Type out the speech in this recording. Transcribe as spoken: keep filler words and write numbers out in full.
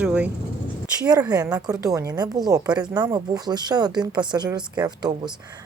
Черги на кордоні не було, перед нами був лише один пасажирський автобус.